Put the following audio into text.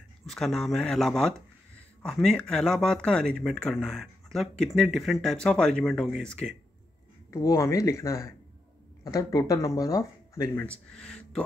उसका नाम है इलाहाबाद। हमें इलाहाबाद का अरेंजमेंट करना है, मतलब कितने different types of arrangement होंगे इसके, तो वो हमें लिखना है, मतलब total number of arrangements. तो।